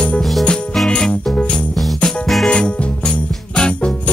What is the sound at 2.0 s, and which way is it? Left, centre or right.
Music, centre.